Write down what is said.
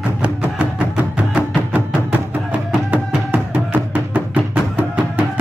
(no speech)